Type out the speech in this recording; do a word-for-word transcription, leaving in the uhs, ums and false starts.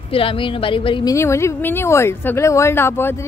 Pyramid बारीक बारीक mini म्हणजे मिनी वर्ल्ड, सगळे वर्ल्ड आहा पळय. तरी.